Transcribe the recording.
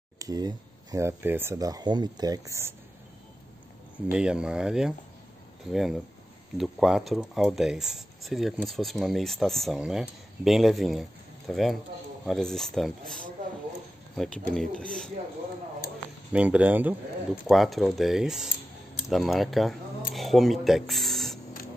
Aqui é a peça da Hometex, meia malha, tá vendo? Do 4 ao 10. Seria como se fosse uma meia estação, né? Bem levinha, tá vendo? Olha as estampas. Olha que bonitas. Lembrando, do 4 ao 10, da marca Hometex.